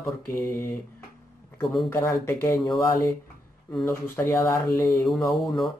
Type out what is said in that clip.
Porque como un canal pequeño, ¿vale? Nos gustaría darle uno a uno.